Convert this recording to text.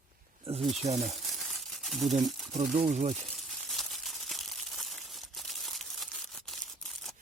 Звичайно, будемо продовжувати.